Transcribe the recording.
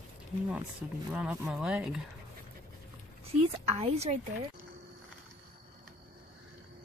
He wants to run up my leg. See his eyes right there?